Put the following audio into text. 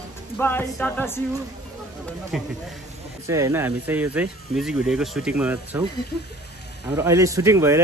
Bye, tata, see you. चाहिँ होइन, हामी चाहिँ यो चाहिँ म्युजिक भिडियोको सुटिङमा छौँ। हाम्रो अहिले सुटिङ भइरहेको।